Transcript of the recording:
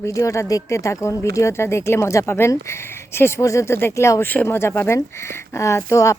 ভিডিওটা দেখতে থাকুন, ভিডিওটা দেখলে মজা পাবেন, শেষ পর্যন্ত দেখলে অবশ্যই মজা পাবেন। তো।